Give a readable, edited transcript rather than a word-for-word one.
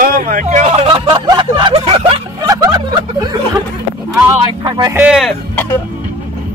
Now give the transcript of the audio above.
Oh my god! Ow, I cracked my hip!